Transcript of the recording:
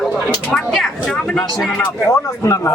మధ్య nomination. Phone వస్తుందన్న.